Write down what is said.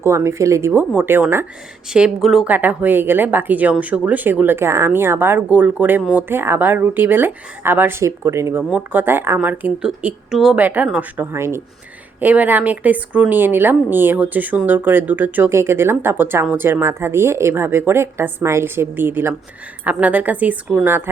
আমি ফেলে দিব, মোটেও না। শেপগুলো কাটা হয়ে গেলে বাকি যে অংশগুলো সেগুলোকে আমি আবার গোল করে মথে আবার রুটি বেলে আবার শেপ করে নিব। মোট কথায় আমার কিন্তু একটুও ব্যাটার নষ্ট হয়নি। এবারে আমি একটা স্ক্রু নিয়ে নিলাম, নিয়ে হচ্ছে সুন্দর করে দুটো চোখ এঁকে দিলাম, তারপর চামচের মাথা দিয়ে এভাবে করে একটা স্মাইল শেপ দিয়ে দিলাম। আপনাদের কাছে স্ক্রু না